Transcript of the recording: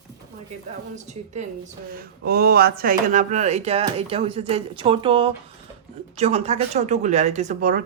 Like that one's too thin, so. ও আচ্ছা, এখানে আপনার এটা হচ্ছে যে ছোট যখন থাকে ছোটগুলি, আর এটা হচ্ছে বড়।